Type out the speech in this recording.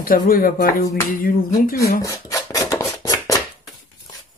Mon tableau, il va pas aller au musée du Louvre non plus, hein.